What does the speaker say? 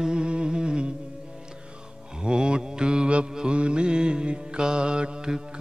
होंठ अपने काट।